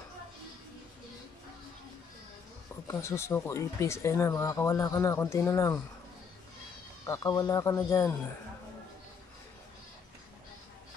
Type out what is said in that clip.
Huwag kang susuko, ipis. Ayun na, makakawala ka na. Konti na lang. Kakawala ka na dyan.